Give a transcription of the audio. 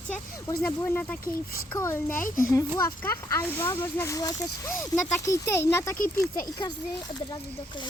Można było na takiej w szkolnej, w ławkach, albo można było też na takiej piłce i każdy od razu do kolei.